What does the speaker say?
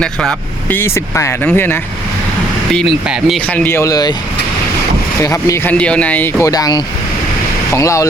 นะครับ ปี 18นะเพื่อนนะ ปี 18 มีคันเดียวเลย นะครับ มีคันเดียวในโกดัง ของเรา